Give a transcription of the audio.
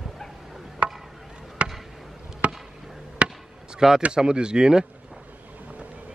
Skrati samo dizgine.